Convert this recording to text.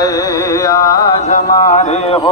आज हमारे।